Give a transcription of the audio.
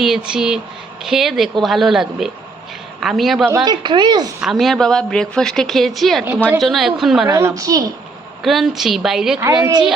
দিয়েছি, খেয়ে দেখো ভালো লাগবে। আমি আর বাবা ব্রেকফাস্টে খেয়েছি, আর তোমার জন্য এখন বানালাম। ক্রাঞ্চি, বাইরে ক্রাঞ্চি।